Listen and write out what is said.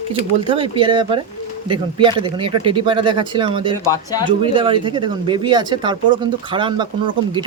কিছু বলতে হবে এই পেয়ারের ব্যাপারে? দেখুন পেয়ারটা দেখুন, একটা টেডি পায়রা দেখাচ্ছিলাম আমাদের জবিরদা বাড়ি থেকে। দেখুন বেবি আছে, তারপরও কিন্তু খাড়ান বা কোনো রকম।